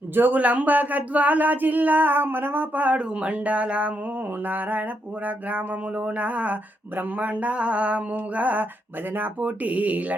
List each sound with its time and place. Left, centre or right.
0.1 s speech: right